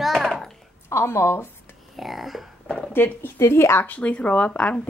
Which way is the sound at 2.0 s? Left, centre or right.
Centre.